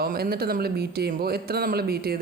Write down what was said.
എന്നിട്ട് നമ്മൾ ബീറ്റ് ചെയ്യുമ്പോൾ എത്ര നമ്മൾ ബീറ്റ് ചെയ്ത്